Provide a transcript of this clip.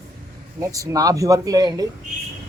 Next నాభి వరకు లేయండి.